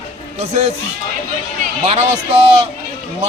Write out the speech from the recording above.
तसेच 12 वाजता.